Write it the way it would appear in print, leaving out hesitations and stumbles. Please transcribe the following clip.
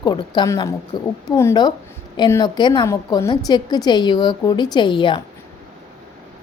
കൊടുക്കാം നമുക്ക്. ഉപ്പുണ്ടോ എന്നൊക്കെ നമുക്കൊന്ന് ചെക്ക് ചെയ്യുക കൂടി ചെയ്യാം.